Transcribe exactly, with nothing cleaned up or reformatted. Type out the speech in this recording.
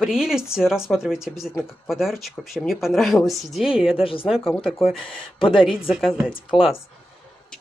Прелесть. Рассматривайте обязательно как подарочек. Вообще, мне понравилась идея. Я даже знаю, кому такое подарить, заказать. Класс!